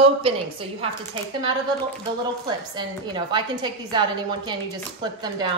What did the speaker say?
Opening, so you have to take them out of the little clips. And you know, if I can take these out, anyone can. You just clip them down.